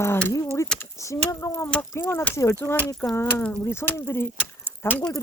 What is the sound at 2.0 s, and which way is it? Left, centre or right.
Speech, left.